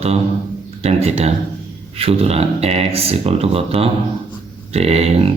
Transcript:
Tan theta. সুতরাং x equal to কত? Ten.